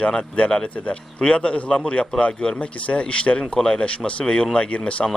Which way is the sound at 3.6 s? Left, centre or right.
Left.